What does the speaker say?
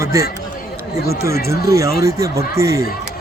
ಮಧ್ಯೆ ಇವತ್ತು ಜನರು ಯಾವ ರೀತಿಯ ಭಕ್ತಿ.